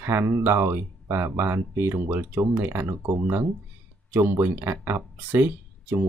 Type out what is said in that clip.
ខណ្ឌដោយបាទបានពីរង្វិលជុំនៃអនុគមន៍ហ្នឹងជុំវិញអាប់ស៊ីស។